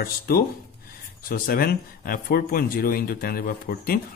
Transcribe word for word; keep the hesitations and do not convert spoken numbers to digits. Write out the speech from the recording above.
two so seven four point zero into ten power fourteen.